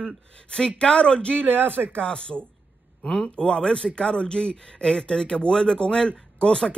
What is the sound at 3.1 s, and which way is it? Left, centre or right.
A man's voice, centre.